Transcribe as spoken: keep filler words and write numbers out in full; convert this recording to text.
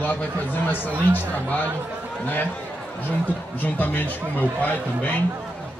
Lá vai fazer um excelente trabalho, né? Junto, juntamente com meu pai também.